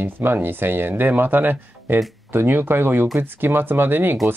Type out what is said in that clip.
22,000円で、またね、入会後翌月末までに5000